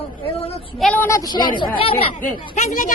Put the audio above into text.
Elə ona düşürəm çox. Gəl bura. Tənzilə.